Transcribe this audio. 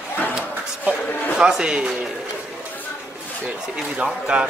Bon, ça c'est évident car.